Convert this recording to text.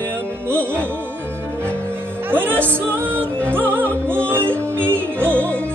Amor, corazón como el mío.